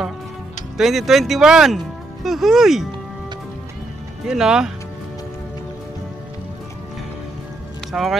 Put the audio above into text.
2021. Uhuy! Yun oh. Sama.